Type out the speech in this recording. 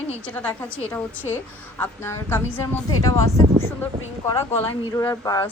নিচেটা দেখাচ্ছি, এটা হচ্ছে আপনার কামিজের মধ্যে এটাও আছে, খুব সুন্দর প্রিন্ট করা, গলায় মিরর আর